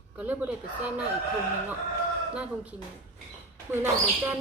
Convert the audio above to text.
ก็เลยบ่ได้ไปแซมนาอีกท่งหนึ่งเนาะ นาท่งขี้หมู มื้อนั้นไปแซม